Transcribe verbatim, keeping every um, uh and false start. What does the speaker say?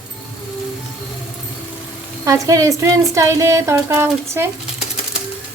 আজকে রেস্টুরেন্ট স্টাইলে তড়কা হচ্ছে।